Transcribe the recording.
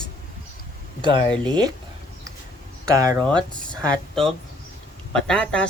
Garlic, carrots, hotdog, patatas.